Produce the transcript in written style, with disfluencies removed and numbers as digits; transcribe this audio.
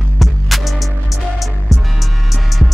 (no speech)